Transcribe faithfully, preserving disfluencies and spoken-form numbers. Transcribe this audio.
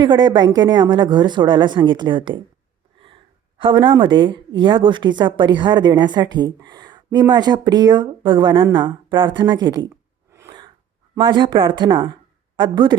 दुसरीकडे बँकेने आम्हाला घर सोडायला सांगितले होते. हवनामध्ये या गोष्टीचा परिहार देण्यासाठी मी माझ्या प्रिय भगवानांना प्रार्थना केली. माझ्या प्रार्थना अद्भुत.